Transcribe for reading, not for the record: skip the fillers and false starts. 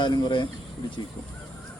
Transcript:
കുറേ പിടിച്ച് നിൽക്കും.